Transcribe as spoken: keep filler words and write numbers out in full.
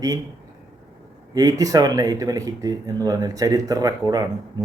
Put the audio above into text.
Nineteen eighty സെവനിലെ ഏറ്റവും വലിയ hit എന്ന് പറഞ്ഞാൽ ചരിത്ര റെക്കോർഡാണ്.